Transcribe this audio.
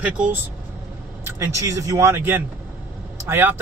Pickles and cheese if you want. Again, I opt